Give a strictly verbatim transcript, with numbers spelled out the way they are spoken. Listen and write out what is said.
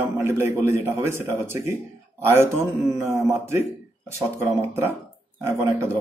Multiply করলে যেটা হবে সেটা হচ্ছে কি আয়তন মাত্রিক শতকরা মাত্রা কোন একটা দ্রব্য।